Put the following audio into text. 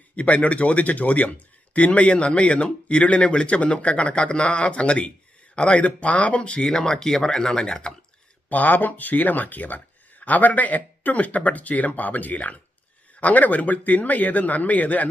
ഇപ്പൊ എന്നോട് ചോദിച്ച ചോദ്യം, തിന്മയെ നന്മയെന്നും ഇരുളിനെ വെളിച്ചമെന്നും ഒക്കെ കണക്കാക്കുന്ന ആ സംഗതി, അതായത് പാപം ശീലമാക്കിയവർ എന്നാണ് അതിന്റെ അർത്ഥം. പാപം ശീലമാക്കിയവർ, അവരുടെ ഏറ്റവും ഇഷ്ടപ്പെട്ട ശീലം പാപം ചെയ്യലാണ്. അങ്ങനെ വരുമ്പോൾ തിന്മ ഏത് നന്മ ഏത്.